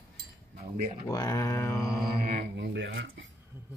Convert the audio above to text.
Bằng điện. Wow. Bằng điện.